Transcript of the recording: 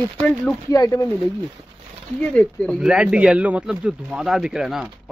Different look की आइटमें मिलेगी, चीजें देखते रहिए। रेड येलो मतलब जो धुआंधार बिक रहा है ना।